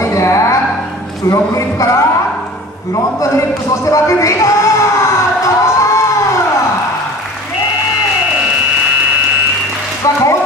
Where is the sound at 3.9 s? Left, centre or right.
Left.